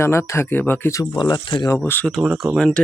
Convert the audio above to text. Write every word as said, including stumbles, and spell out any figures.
জানার থাকে বা কিছু বলার থাকে, অবশ্যই তোমরা কমেন্টে।